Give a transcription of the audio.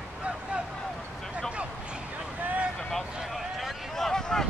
Go. Step out.